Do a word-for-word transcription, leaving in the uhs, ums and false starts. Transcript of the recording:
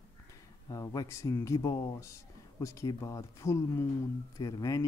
Waxing गिबॉस, उसके बाद full moon, फिर वैनिंग।